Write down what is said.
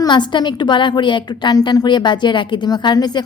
মাছটা আমি একটু বালা করিয়া একটু টান টান করিয়া বাজিয়ে রাখি দিব, কারণ হচ্ছে।